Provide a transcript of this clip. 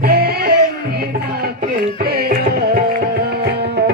उन्हें पाक करो।